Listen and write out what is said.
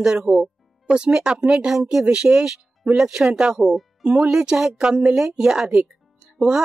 हो, उसमें अपने ढंग की विशेष विलक्षणता हो, मूल्य चाहे कम मिले या अधिक, वह।